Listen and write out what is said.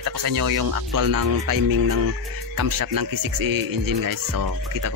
Ko sa inyo yung actual ng timing ng camshaft ng K6A engine guys. So pakita ko.